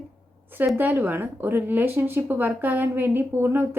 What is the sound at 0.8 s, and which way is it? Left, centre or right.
Speech, right.